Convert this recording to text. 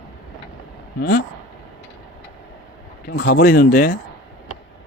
응? 그냥 가버리는데?